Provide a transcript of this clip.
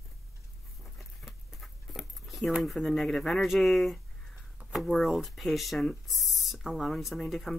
Healing from the negative energy. The World, patience, allowing something to come